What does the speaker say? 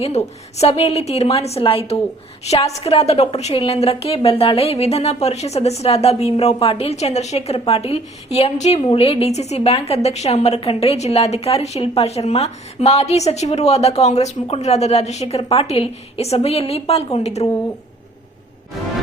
ಎಂದು ಸಭೆಯಲ್ಲಿ ತೀರ್ಮಾನಿಸಲಾಯಿತು. ಶಾಸಕರಾದ ಡಾಕ್ಟರ್ ಶೈಲೇಂದ್ರ ಕೆ ಬೆಲ್ದಾಳೆ, ವಿಧಾನ ಪರಿಷತ್ ಸದಸ್ಯರಾದ ಭೀಮರಾವ್ ಪಾಟೀಲ್, ಚಂದ್ರಶೇಖರ್ ಪಾಟೀಲ್, ಎಂಜಿ ಮೂಳೆ, ಡಿಸಿಸಿ ಬ್ಯಾಂಕ್ ಅಧ್ಯಕ್ಷ ಅಮರ್ ಖಂಡ್ರೆ, ಜಿಲ್ಲಾಧಿಕಾರಿ ಶಿಲ್ಪಾ ಶರ್ಮಾ, ಮಾಜಿ ಸಚಿವರೂ ಆದ ಕಾಂಗ್ರೆಸ್ ಮುಖಂಡರಾದ ರಾಜಶೇಖರ್ ಪಾಟೀಲ್ ಈ ಸಭೆಯಲ್ಲಿ ಪಾಲ್ಗೊಂಡಿದ್ದರು.